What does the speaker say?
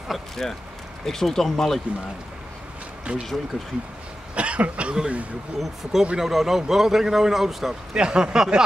Ja. Ik zal toch een malletje maken. Waar je zo in kunt gieten. Dat wil ik niet. Hoe verkoop je nou een borrel drinken nou in de auto stapt? Ja.